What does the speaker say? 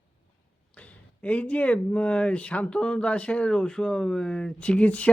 এই যে শান্তনু দাসের চিকিৎসা।